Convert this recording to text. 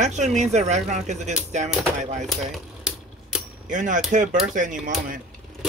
Actually means that Ragnarok is a good stamina type, I'd say. Even though I could burst at any moment.